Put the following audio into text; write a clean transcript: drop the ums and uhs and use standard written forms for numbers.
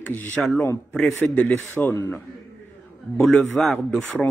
Jalon, préfet de l'Essonne, boulevard de France.